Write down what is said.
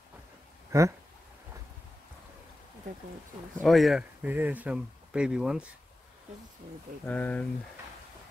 Huh? Oh yeah, we have some baby ones. This is very baby. And.